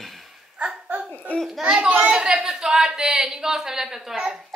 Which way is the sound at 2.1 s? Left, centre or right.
Centre.